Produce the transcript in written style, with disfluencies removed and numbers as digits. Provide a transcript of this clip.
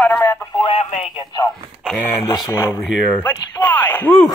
Spider-Man before Aunt May gets home. And this one over here. Let's fly! Woo!